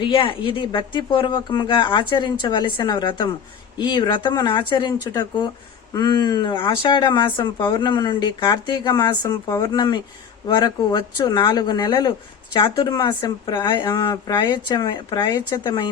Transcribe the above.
ప్రియ, ఇది భక్తిపూర్వకముగా ఆచరించవలసిన వ్రతము. ఈ వ్రతమును ఆచరించుటకు ఆషాఢమాసం పౌర్ణమి నుండి కార్తీక మాసం పౌర్ణమి వరకు వచ్చు 4 నెలలు చాతుర్మాసం ప్రాయశ్చితమైనది.